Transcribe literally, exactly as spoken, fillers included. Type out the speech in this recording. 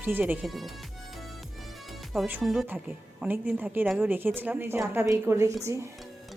ফ্রিজে রেখে দেবো, তবে সুন্দর থাকে, অনেক দিন থাকে। এর আগেও রেখেছিলাম। এই যে আটা বের করে রেখেছি।